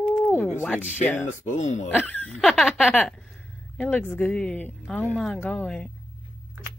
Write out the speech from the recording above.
Watch it. The spoon up. It looks good. Oh my God.